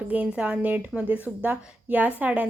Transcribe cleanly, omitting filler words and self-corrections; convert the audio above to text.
Organza नेटमध्ये सुद्धा या साड्या.